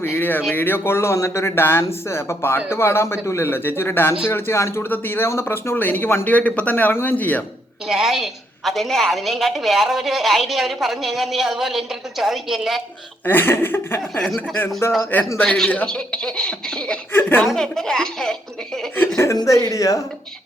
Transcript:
Video കോളിൽ വന്നിട്ടൊരു dance. അപ്പൊ പാട്ട് പാടാൻ പറ്റൂലല്ലോ ചേച്ചി, ഒരു ഡാൻസ് കളിച്ച് കാണിച്ചു കൊടുത്താൽ തീരാവുന്ന പ്രശ്നമുള്ളൂ. എനിക്ക് വണ്ടിയായിട്ട് ഇപ്പൊ തന്നെ ഇറങ്ങുകയും ചെയ്യാം. ഞാൻ അതിനേം കാട്ടി വേറെ ഒരു ഐഡിയ അവര് പറഞ്ഞു കഴിഞ്ഞാൽ നീ അതുപോലെ എന്റെ അടുത്ത് ചോദിക്കില്ലേ? എന്താ ഐഡിയ? അവരെന്തരാ? എന്താ ഐഡിയ?